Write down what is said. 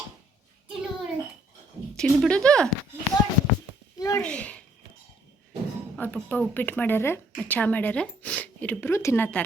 ತಿಂದ್ಬಿಡೋದು. ನೋಡಿ. ಅವ್ರ ಪಪ್ಪ ಉಪ್ಪಿಟ್ಟು ಮಾಡ್ಯಾರ ಮತ್ತು ಚಾ ಮಾಡ್ಯಾರ. ಇವರಿಬ್ಬರು ತಿನ್ನತ್ತಾರ.